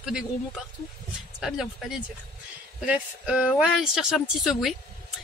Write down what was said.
Peu des gros mots partout. C'est pas bien, faut pas les dire. Bref, ouais, aller chercher un petit Subway.